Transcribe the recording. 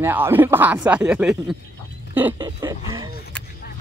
អ្នកអត់មានបានស្អីលេង។